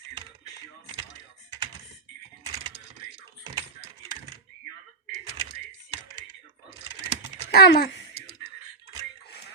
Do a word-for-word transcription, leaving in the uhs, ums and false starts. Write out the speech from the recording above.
Tamam.